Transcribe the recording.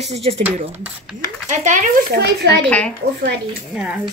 This is just a doodle. I thought it was Toy Freddy. Okay. Or Freddy. Yeah.